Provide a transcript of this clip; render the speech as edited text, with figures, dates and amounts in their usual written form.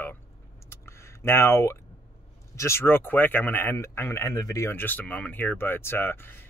Now, just real quick, I'm gonna end the video in just a moment here, but.